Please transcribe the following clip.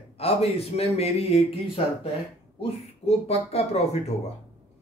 अब इसमें मेरी एक ही शर्त है, उसको पक्का प्रॉफिट होगा।